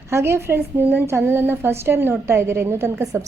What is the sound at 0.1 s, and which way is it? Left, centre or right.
A woman's voice, right.